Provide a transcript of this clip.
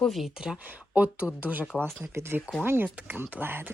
Повітря. От тут дуже класне підвіконня з таким пледиком.